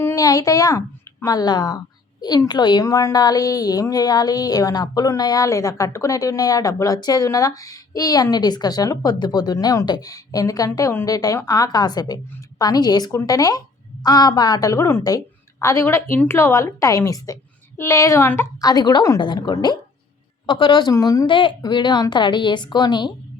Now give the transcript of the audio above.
ఇన్ని అవుతాయా? మళ్ళా ఇంట్లో ఏం వండాలి, ఏం చేయాలి, ఏమైనా అప్పులు ఉన్నాయా లేదా, కట్టుకునేటివి ఉన్నాయా, డబ్బులు వచ్చేది ఉన్నదా, ఈ అన్ని డిస్కషన్లు పొద్దు పొద్దున్నే ఉంటాయి. ఎందుకంటే ఉండే టైం ఆ కాసేపే, పని చేసుకుంటేనే ఆ మాటలు కూడా ఉంటాయి. అది కూడా ఇంట్లో వాళ్ళు టైం ఇస్తే, లేదు అంటే అది కూడా ఉండదు అనుకోండి. ఒకరోజు ముందే వీడియో అంతా రెడీ చేసుకొని.